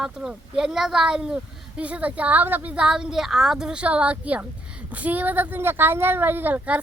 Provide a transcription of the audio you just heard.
മാത്രം എന്നതായിരുന്നു വിശുദ്ധ ചാവറ പിതാവിന്റെ ആദർശവാക്യം. ജീവിതത്തിന്റെ കനൽ വഴികൾ.